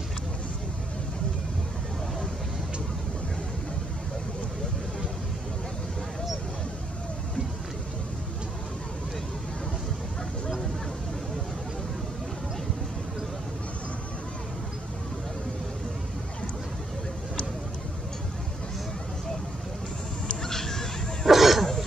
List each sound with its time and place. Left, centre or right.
20.4 s bow-wow: centre
21.3 s throat clearing: centre